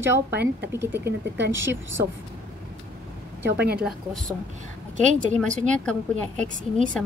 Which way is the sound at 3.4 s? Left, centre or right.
Right.